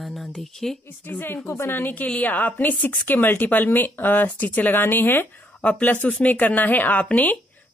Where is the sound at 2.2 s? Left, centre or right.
Left.